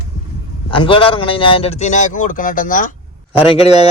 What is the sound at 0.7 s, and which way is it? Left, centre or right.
A man's voice, centre.